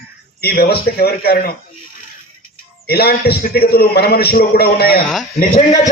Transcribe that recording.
ఈ వ్యవస్థకి ఎవరి కారణం? ఇలాంటి స్థితిగతులు మన మనుషులు కూడా ఉన్నాయా? నిజంగా?